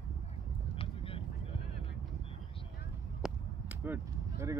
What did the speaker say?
Good, very good.